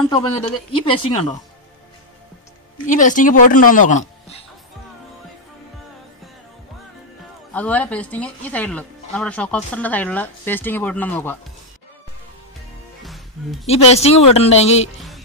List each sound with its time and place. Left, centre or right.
0.1 s speech: centre
2.9 s a woman's voice: left
7.5 s speech: centre
13.0 s music: centre
13.7 s a woman's voice: centre
15.0 s music: centre